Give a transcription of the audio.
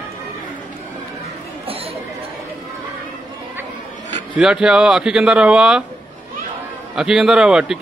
ସିଧା ଠିଆ ହୁଅ, ଆଖି କେନ୍ତା ରହବା? ଆଖି କେନ୍ତା ରହବା? ଟିକେ।